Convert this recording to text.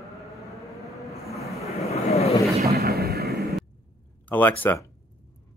Alexa,